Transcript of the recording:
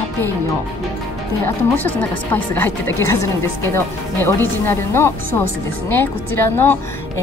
ペーニョで、あともう一つなんかスパイスが入ってた気がするんですけど、オリジナルのソースですね。こちらの、